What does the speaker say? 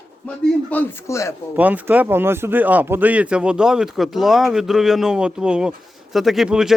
Мадин пан склепав. Пан склепав, ну а сюди, подається вода від котла, від дров'яного твого. Це такий, виходить,